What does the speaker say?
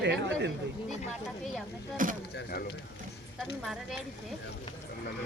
માતા કે અમે કરવાનું. તમે મારે રેડી છે.